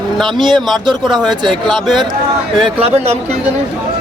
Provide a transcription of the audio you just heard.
নামিয়ে মারধর করা হয়েছে। ক্লাবের নাম কি জানি?